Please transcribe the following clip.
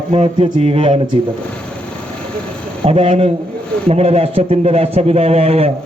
ആത്മഹത്യ ചെയ്യുകയാണ് ചെയ്തത്. അതാണ് നമ്മുടെ രാഷ്ട്രത്തിന്റെ രാഷ്ട്രപിതാവായ.